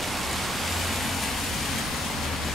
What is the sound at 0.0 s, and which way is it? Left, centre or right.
Rain, centre.